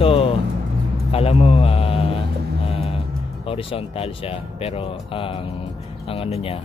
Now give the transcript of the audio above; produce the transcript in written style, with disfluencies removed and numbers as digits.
Ito, kala mo horizontal siya, pero ang ano niya.